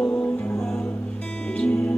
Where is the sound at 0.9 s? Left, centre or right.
Left.